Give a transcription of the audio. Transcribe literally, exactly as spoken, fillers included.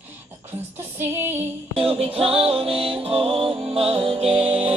Across the sea. You'll be coming home again.